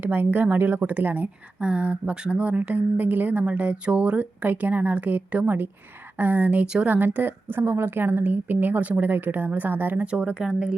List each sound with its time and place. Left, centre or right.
0.0 s speech: right
10.1 s speech: centre